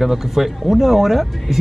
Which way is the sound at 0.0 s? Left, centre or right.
Centre.